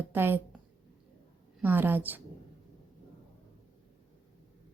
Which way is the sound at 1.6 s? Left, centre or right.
Centre.